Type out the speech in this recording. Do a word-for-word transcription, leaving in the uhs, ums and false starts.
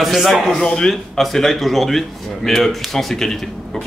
Assez light aujourd'hui, assez light aujourd'hui, mais euh, puissance et qualité. Ok.